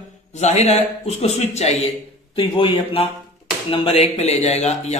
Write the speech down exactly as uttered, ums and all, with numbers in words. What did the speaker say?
जाहिर है उसको स्विच चाहिए तो वो ये अपना नंबर एक पे ले जाएगा।